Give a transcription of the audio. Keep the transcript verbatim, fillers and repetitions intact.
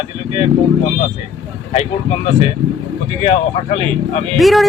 আজিলৈকে কোৰ্ট বন্ধ আছে, হাইকোৰ্ট বন্ধ আছে, গতিকে অহাকালি আমি। ব্যুরো।